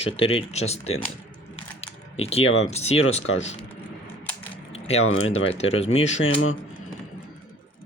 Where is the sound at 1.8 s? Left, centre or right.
Left.